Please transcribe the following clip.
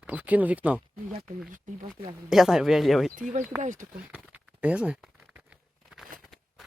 Вкину вікно. Ну як ти не ти їбав кидаєш? Я знаю, бо я лівий. Ти їбать кидаєш таку. Я знаю.